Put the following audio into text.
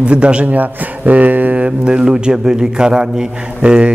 Wydarzenia ludzie byli karani.